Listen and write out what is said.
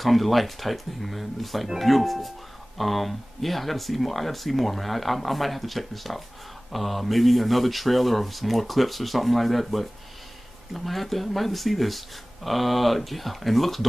Come to life type thing, man. It's like beautiful. Yeah, I gotta see more. I gotta see more, man. I might have to check this out. Maybe another trailer or some more clips or something like that. But I might have to see this. Yeah, and it looks dope.